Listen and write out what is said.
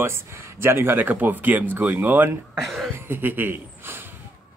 Jana we had a couple of games going on.